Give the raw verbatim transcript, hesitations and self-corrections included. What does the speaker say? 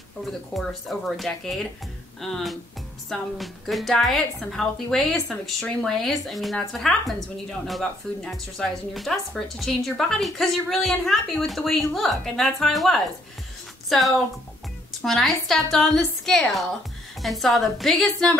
over the course, over a decade. Um, some good diets, some healthy ways, some extreme ways. I mean, that's what happens when you don't know about food and exercise and you're desperate to change your body because you're really unhappy with the way you look. And that's how I was. So when I stepped on the scale and saw the biggest number